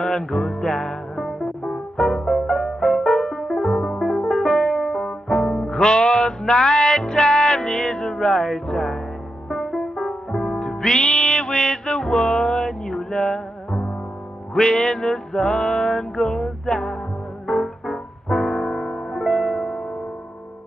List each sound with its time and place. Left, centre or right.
0.0 s music: left
2.0 s brass instrument: left
3.5 s music: centre
10.6 s music: left; by 19.2 s centre
19.2 s music: left
19.6 s music: centre